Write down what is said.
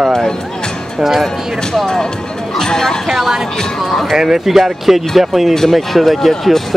All right. Just beautiful. North Carolina beautiful. And if you got a kid, you definitely need to make sure they get you.